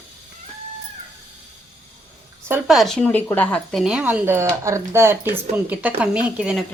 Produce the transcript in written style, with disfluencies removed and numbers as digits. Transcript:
ಸ್ವಲ್ಪ ಅರಿಶಿನ ಹುಡಿ ಕೂಡ ಹಾಕ್ತೇನೆ. ಒಂದು ಅರ್ಧ ಟೀ ಸ್ಪೂನ್ಕಿಂತ ಕಮ್ಮಿ ಹಾಕಿದ್ದೇನೆ.